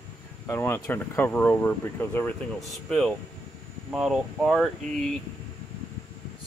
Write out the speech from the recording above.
I don't want to turn the cover over because everything will spill. Model RE.